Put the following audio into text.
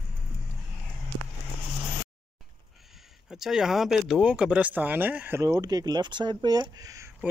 अच्छा, यहाँ पे दो कब्रिस्तान है, रोड के एक लेफ़्ट साइड पे है और।